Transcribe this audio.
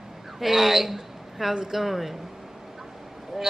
Hey, how's it going?